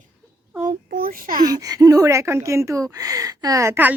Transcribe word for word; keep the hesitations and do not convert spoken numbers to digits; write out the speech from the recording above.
ও পোশাক। নূর এখন কিন্তু খালি।